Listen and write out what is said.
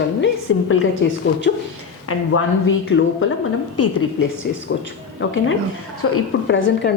సింపుల్గా చేసుకోవచ్చు. And one week లోపల మనం టీత్ రీప్లేస్ చేసుకోవచ్చు, ఓకేనా? సో ఇప్పుడు ప్రజెంట్.